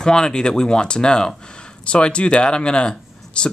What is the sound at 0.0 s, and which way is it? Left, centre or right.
Speech, centre.